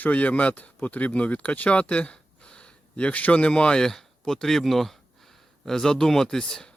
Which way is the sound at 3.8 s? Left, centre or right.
Centre.